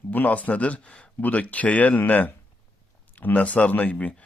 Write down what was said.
Bunun aslı nedir? Bu da keyelne, nesarne gibi.